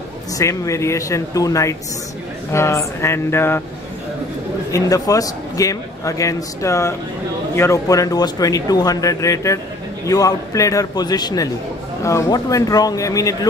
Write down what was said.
Same variation, two knights. Yes. And in the first game against your opponent who was 2200 rated, you outplayed her positionally. What went wrong? I mean, it looked